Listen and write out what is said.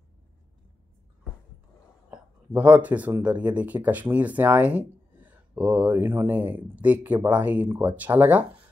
बहुत ही सुंदर। ये देखिए कश्मीर से आए हैं और इन्होंने देख के बड़ा ही इनको अच्छा लगा।